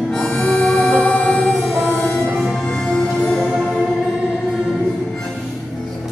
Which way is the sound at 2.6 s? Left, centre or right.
Centre.